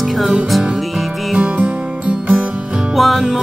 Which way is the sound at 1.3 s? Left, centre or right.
Right.